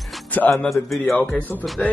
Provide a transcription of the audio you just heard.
To another video. Okay, so today